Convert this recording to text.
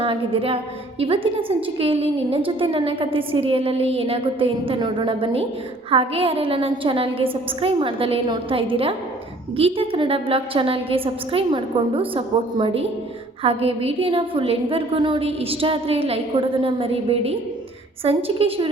ಆಗಿದ್ದೀರಾ? ಇವತ್ತಿನ ಸಂಚಿಕೆಯಲ್ಲಿ ನಿನ್ನ ಜೊತೆ ನನ್ನ ಕತೆ ಸೀರಿಯಲಲ್ಲಿ ಏನಾಗುತ್ತೆ ಅಂತ ನೋಡೋಣ ಬನ್ನಿ. ಹಾಗೆ ಯಾರೆಲ್ಲ ನನ್ನ ಚಾನಲ್ಗೆ ಸಬ್ಸ್ಕ್ರೈಬ್ ಮಾಡ್ದಲೇ ನೋಡ್ತಾ ಇದ್ದೀರಾ, ಗೀತಾ ಕನ್ನಡ ಬ್ಲಾಗ್ ಚಾನಲ್ಗೆ ಸಬ್ಸ್ಕ್ರೈಬ್ ಮಾಡಿಕೊಂಡು ಸಪೋರ್ಟ್ ಮಾಡಿ. ಹಾಗೆ ವಿಡಿಯೋನ ಫುಲ್ ಎಂಡ್ವರೆಗೂ ನೋಡಿ, ಇಷ್ಟ ಆದರೆ ಲೈಕ್ ಕೊಡೋದನ್ನು ಮರಿಬೇಡಿ. ಸಂಚಿಕೆ ಶುರು.